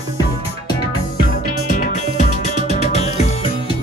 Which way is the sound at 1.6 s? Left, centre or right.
Left.